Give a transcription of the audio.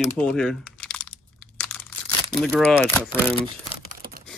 Being pulled here in the garage, my friends.